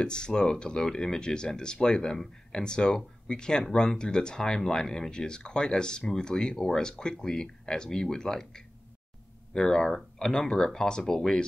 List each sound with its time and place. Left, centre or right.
0.0 s speech: centre